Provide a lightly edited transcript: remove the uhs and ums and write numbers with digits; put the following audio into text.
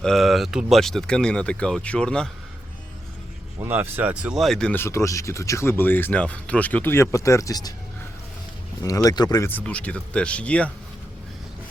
Тут, бачите, тканина така от чорна. Вона вся ціла. Єдине, що трошечки тут чехли були, я їх зняв. Трошки отут є потертість. Електропривід сидушки тут теж є.